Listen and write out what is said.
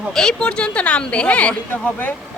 এই পর্যন্ত নামবে। হ্যাঁ, বডিতে হবে।